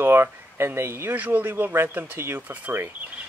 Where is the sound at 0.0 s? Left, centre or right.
Right.